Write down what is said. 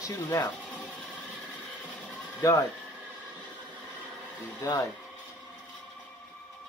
Shoot him now. Done. He's done.